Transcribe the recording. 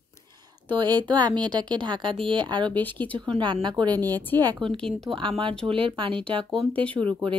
তো এই তো আমি এটাকে ঢাকা দিয়ে আরও বেশ কিছুক্ষণ রান্না করে নিয়েছি। এখন কিন্তু আমার ঝোলের পানিটা কমতে শুরু করে।